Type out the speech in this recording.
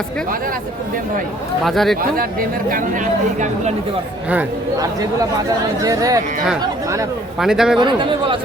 আজকে? বাজার আছে খুব ডেম ভাই। বাজার একটু বাজার ডেমের কারণে আজকে এই গাড়িগুলো নিতে পারছে। আর যেগুলো বাজার মানে যে রেট, মানে পানি দামে গরু। দামে বলা।